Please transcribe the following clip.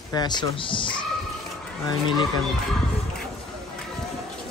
Pesos. Mamili kami.